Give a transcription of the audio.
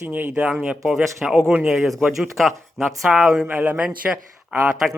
Idealnie powierzchnia ogólnie jest gładziutka na całym elemencie, a tak.